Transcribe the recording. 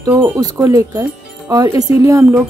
तो उसको लेकर, और इसीलिए हम लोग।